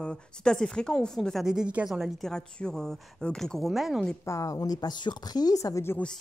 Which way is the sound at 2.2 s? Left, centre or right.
Centre.